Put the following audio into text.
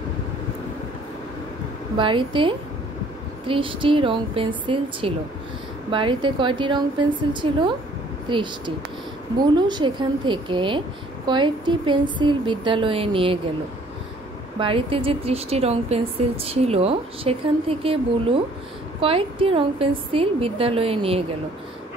বাড়িতে 30টি রং পেন্সিল ছিল। বাড়িতে কয়টি রং পেন্সিল ছিল? 30টি। বুলু সেখান থেকে কয়েকটি পেন্সিল বিদ্যালয়ে নিয়ে গেল। বাড়িতে যে 30টি রং পেন্সিল ছিল সেখান থেকে বুলু কয়েকটি রং পেন্সিল বিদ্যালয়ে নিয়ে গেল।